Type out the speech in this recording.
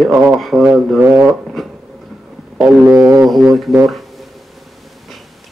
أحدا. الله أكبر.